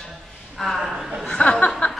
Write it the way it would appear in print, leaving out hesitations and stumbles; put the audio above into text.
So.